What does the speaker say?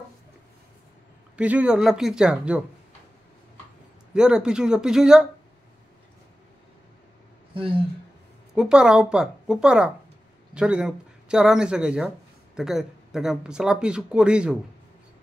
पीछू जो, लपकी के चढ़ जो। जो रे, पीछू जो, पीछू जो। ऊपर आ, ऊपर, ऊपर आ। छोड़ी दे, चढ़ा नै सकै छौ। तऽ साला पीछू कोढ़ी छौ।